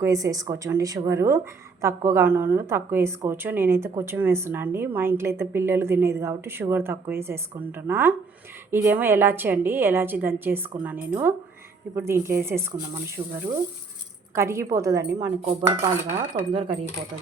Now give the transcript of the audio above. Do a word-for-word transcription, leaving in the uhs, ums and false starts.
వేసేసుకోవచ్చు అండి. షుగరు తక్కువగా ఉన్న తక్కువ వేసుకోవచ్చు. నేనైతే కొంచెం వేస్తున్నా అండి. మా ఇంట్లో అయితే పిల్లలు తినేది కాబట్టి షుగర్ తక్కువ వేసేసుకుంటున్నా. ఇదేమో ఎలాచి అండి, ఎలాచి దంచేసుకున్నా నేను. ఇప్పుడు దీంట్లో వేసేసుకుందాం మన షుగరు. కరిగిపోతుందండి మన కొబ్బరి పాలుగా, తొందరగా కరిగిపోతుంది.